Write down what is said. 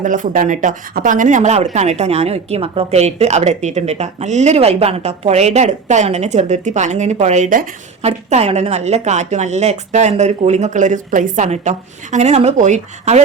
എന്നുള്ള ഫുഡാണ് കേട്ടോ. അപ്പോൾ അങ്ങനെ നമ്മൾ അവിടേക്കാണ് കേട്ടോ ഞാനും ഇക്കി മക്കളൊക്കെ ആയിട്ട് അവിടെ എത്തിയിട്ടുണ്ട് കേട്ടോ. നല്ലൊരു വൈബാണ് കേട്ടോ. പുഴയുടെ അടുത്തായതുകൊണ്ട് തന്നെ, ചെറുതുരുത്തി പാലം കഴിഞ്ഞ് പുഴയുടെ അടുത്തായതുകൊണ്ട് തന്നെ നല്ല കാറ്റ്, നല്ല എക്സ്ട്രാ എന്താ ഒരു കൂളിംഗ് ഒക്കെ ഉള്ള ഒരു പ്ലേസ് ആണ് കേട്ടോ. അങ്ങനെ നമ്മൾ പോയി അവിടെ.